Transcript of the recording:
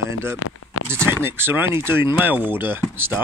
And Deteknix are only doing mail order stuff.